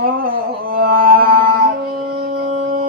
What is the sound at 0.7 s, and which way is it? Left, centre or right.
Carnatic music, right.